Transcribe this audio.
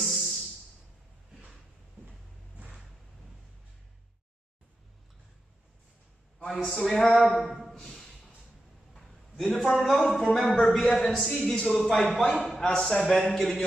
Okay, so we have the uniform load for member B, F, and C. This will be 5.7 kN.